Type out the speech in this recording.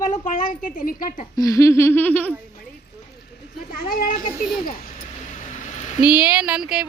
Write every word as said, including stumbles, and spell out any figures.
ಕೊಳ್ಳಾಕೈತೆ ನೀ ಕಟ್ಟ. ಮತ್ತೆ ಅದ ಹೇಳಕತ್ತೀನಿ ಈಗ. ನೀ ಏನ್ ನನ್ನ ಕೈ.